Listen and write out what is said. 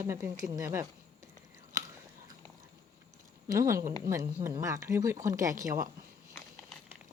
มันเป็นกลิ่นเนื้อแบบ เนื้อเหมือนหมากที่คนแก่เคี้ยวอะ